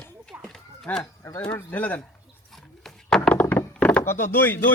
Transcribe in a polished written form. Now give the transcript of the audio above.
হ্যাঁ, এবার ঢেলে দেন। কত? দুই। দুই।